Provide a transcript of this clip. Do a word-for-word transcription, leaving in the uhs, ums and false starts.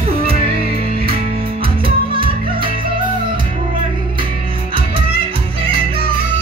Break. I don't like to break. I break a single.